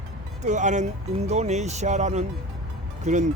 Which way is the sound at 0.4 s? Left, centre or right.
Right.